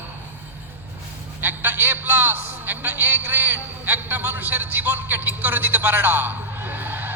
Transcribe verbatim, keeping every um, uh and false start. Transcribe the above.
একটা এ প্লাস, একটা A grade একটা মানুষের জীবনকে ঠিক করে দিতে পারে না।